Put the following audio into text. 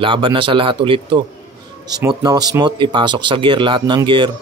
Laban na sa lahat ulit to. Smooth na smooth, ipasok sa gear lahat ng gear.